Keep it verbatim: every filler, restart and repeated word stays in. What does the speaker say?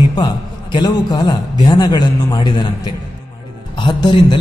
ಸಮೀಪ ಕೆಲವು ಕಾಲ ಧ್ಯಾನಗಳನ್ನು ಮಾಡಿದನಂತೆ. ಆದ್ದರಿಂದ.